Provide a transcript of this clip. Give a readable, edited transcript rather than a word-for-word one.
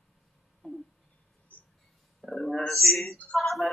Merci.